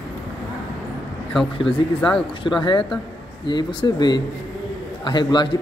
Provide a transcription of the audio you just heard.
É uma costura zigue-zague, costura reta, e aí você vê a regulagem de